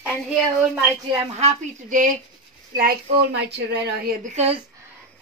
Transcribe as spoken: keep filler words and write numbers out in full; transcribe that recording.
And here, all my children, I'm happy today, like all my children are here because.